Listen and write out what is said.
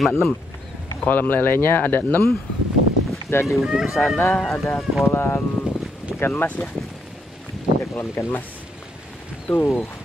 5, 6. Kolam lelenya ada 6. Dan di ujung sana ada kolam ikan mas ya. Ada kolam ikan mas. Tuh.